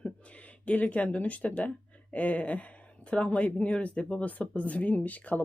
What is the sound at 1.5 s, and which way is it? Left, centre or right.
Speech, left.